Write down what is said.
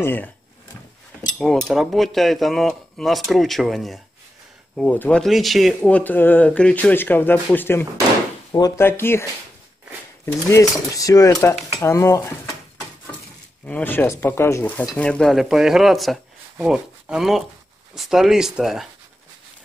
Вот, работает оно на скручивание. Вот, в отличие от крючочков, допустим, вот таких, здесь все это оно, ну, сейчас покажу, хоть мне дали поиграться. Вот, оно столистое.